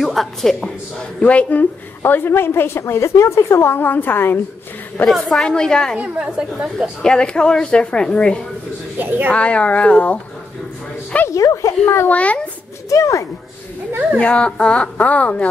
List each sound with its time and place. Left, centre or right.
0.0 s music: centre
1.2 s a woman's voice: left
5.0 s a woman's voice: centre
5.9 s a woman's voice: centre
7.0 s a woman's voice: centre
8.9 s a woman's voice: right
9.3 s a woman's voice: centre
11.2 s a child's voice: left
12.1 s a woman's voice: left
12.9 s a child's voice: left
14.1 s a woman's voice: centre